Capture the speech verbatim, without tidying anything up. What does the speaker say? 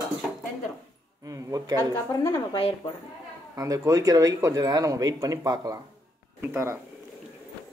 வெந்துடும். ம் ஓகே. அதுக்கப்புறம் தான் நம்ம பயிர் போடணும். அந்த கொதிக்கிற வரைக்கும் கொஞ்சம் நேரம் நம்ம வெயிட் பண்ணி பார்க்கலாம். தரேன்.